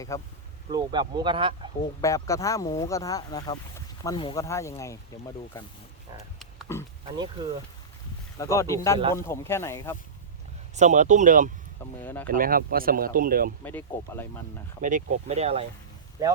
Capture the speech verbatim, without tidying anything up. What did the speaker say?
ครับ ปลูกแบบหมูกระทะ ปลูกแบบกระทะหมูกระทะนะครับ มันหมูกระทะยังไง เดี๋ยวมาดูกัน อันนี้คือ แล้วก็ดินด้านบนถมแค่ไหนครับ เสมอตุ้มเดิม เสมอนะครับ เห็นไหมครับว่าเสมอตุ้มเดิม ไม่ได้กบอะไรมันนะครับ ไม่ได้กบไม่ได้อะไร